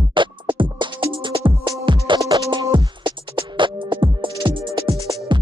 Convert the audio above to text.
(no speech)